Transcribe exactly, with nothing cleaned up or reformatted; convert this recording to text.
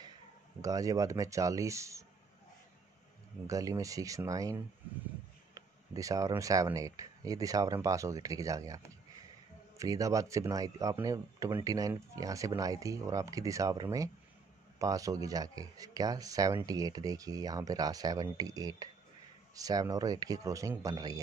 गाज़ियाबाद में चालीस, गली में सिक्स नाइन, दिसावर में सेवन एट, ये दिसावर में पास होगी ट्रिक जाके आपकी। फरीदाबाद से बनाई थी आपने, ट्वेंटी नाइन यहाँ से बनाई थी और आपकी दिसावर में पास होगी जाके क्या सेवेंटी एट। देखिए यहाँ पे रहा seventy eight, seven और एट की क्रॉसिंग बन रही है।